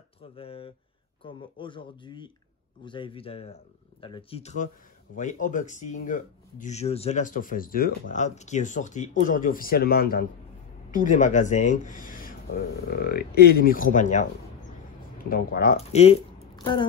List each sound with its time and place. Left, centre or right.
0.4 s speech: left